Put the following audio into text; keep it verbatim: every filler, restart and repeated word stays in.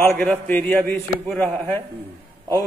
बाढ़ग्रस्त एरिया भी शिवपुर रहा है और।